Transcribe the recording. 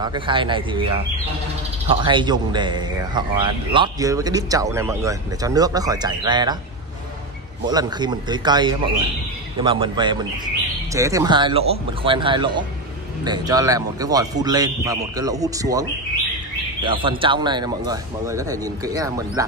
Đó, cái khay này thì họ hay dùng để họ lót dưới với cái đít chậu này mọi người, để cho nước nó khỏi chảy ra đó. Mỗi lần khi mình tưới cây á mọi người. Nhưng mà mình về mình chế thêm hai lỗ, mình khoen hai lỗ để cho làm một cái vòi phun lên và một cái lỗ hút xuống. Thì ở phần trong này là mọi người có thể nhìn kỹ là mình đặt.